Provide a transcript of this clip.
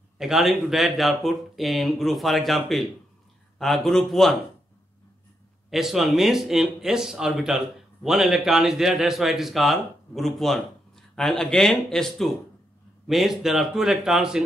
According to that, they are put in group. For example, group 1, S1 means in S orbital, one electron is there, that's why it is called group 1. And again S2 means there are two electrons in